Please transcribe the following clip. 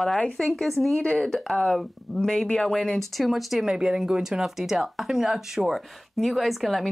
I think is needed. Maybe I went into too much detail, maybe I didn't go into enough detail. I'm not sure. You guys can let me